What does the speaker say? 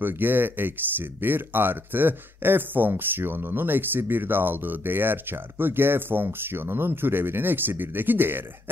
G eksi 1 artı f fonksiyonunun eksi 1'de aldığı değer çarpı g fonksiyonunun türevinin eksi 1'deki değeri.